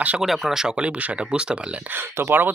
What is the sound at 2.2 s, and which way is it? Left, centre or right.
Speech, right.